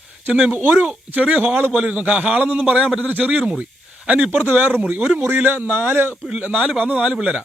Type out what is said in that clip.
ചെന്ന് കഴിയുമ്പോൾ ഒരു ചെറിയ ഹാള് പോലെ ഇരുന്നു. ഹാളെന്നൊന്നും പറയാൻ പറ്റത്തില്ല, ചെറിയൊരു മുറി. അതിന്റെ ഇപ്പുറത്ത് വേറൊരു മുറി. ഒരു മുറിയിൽ അന്ന് 4 പിള്ളേരാ.